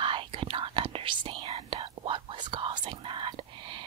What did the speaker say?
I could not understand what was causing that.